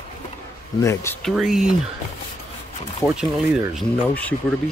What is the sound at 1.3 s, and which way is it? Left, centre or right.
Speech, centre.